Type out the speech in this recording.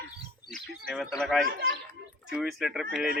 ही तिसऱ्या वेताला काय 24 लिटर पिळलेली.